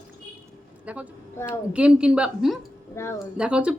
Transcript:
দেখা হচ্ছে গেম কিংবা দেখা হচ্ছে।